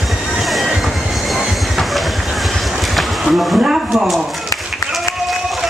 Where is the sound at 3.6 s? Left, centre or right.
Centre.